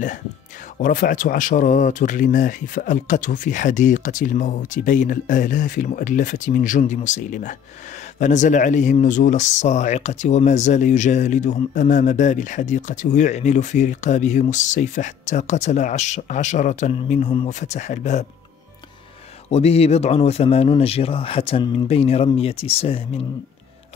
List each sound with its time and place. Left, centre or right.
0.7 s speech: left
19.5 s speech: left